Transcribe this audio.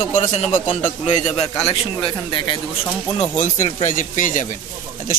করেছেন বা কন্ট্যাক্ট হয়ে যাবে। আর কালেকশনগুলো এখানে দেখাই দেবো, সম্পূর্ণ হোলসেল প্রাইসে পেয়ে যাবেন। এত।